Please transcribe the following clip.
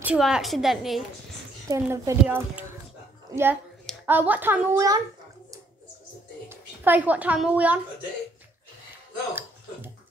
I accidentally did the video. Yeah. What time are we on? Faith, what time are we on? A day? No.